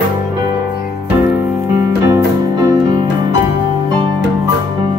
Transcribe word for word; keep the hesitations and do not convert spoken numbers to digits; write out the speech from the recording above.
(no speech)